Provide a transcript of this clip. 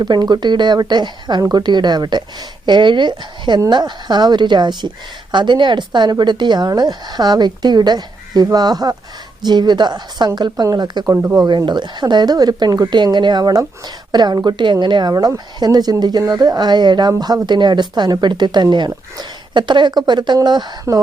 പെൺകുട്ടിയുടെ ആവട്ടെ ആൺകുട്ടിയുടെ ആവട്ടെ, 7 എന്ന ആ ഒരു രാശി അതിനെ അടിസ്ഥാനപ്പെടുത്തിയാണ് ആ വ്യക്തിയുടെ വിവാഹ ജീവിത സങ്കല്പങ്ങളൊക്കെ കൊണ്ടുപോകേണ്ടത്. അതായത് ഒരു പെൺകുട്ടി എങ്ങനെയാവണം, ഒരാൺകുട്ടി എങ്ങനെയാവണം എന്ന് ചിന്തിക്കുന്നത് ആ ഏഴാം ഭാവത്തിനെ അടിസ്ഥാനപ്പെടുത്തി തന്നെയാണ്. എത്രയൊക്കെ പൊരുത്തങ്ങൾ.